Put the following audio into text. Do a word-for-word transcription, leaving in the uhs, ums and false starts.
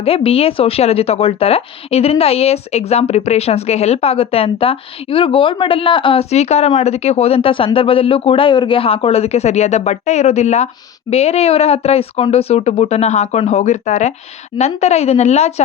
B A sociology ತಗೊಳ್ತಾರೆ. ಇದರಿಂದ I A S exam ಪ್ರಿಪ್ರೇಷನ್ಸ್ಗೆ help ಆಗುತ್ತೆ ಅಂತ. ಇವರು ಗೋಲ್ಡ್ ಮೆಡಲ್ನ ಸ್ವೀಕಾರ ಮಾಡೋದಕ್ಕೆ ಹೋದಂಥ ಸಂದರ್ಭದಲ್ಲೂ ಕೂಡ ಇವರಿಗೆ ಹಾಕೊಳ್ಳೋದಕ್ಕೆ ಸರಿಯಾದ ಬಟ್ಟೆ ಇರೋದಿಲ್ಲ. ಬೇರೆಯವರ ಹತ್ರ ಇಸ್ಕೊಂಡು ಸೂಟು ಬೂಟನ್ನು ಹಾಕೊಂಡು ಹೋಗಿರ್ತಾರೆ. ನಂತರ ಇದನ್ನೆಲ್ಲ.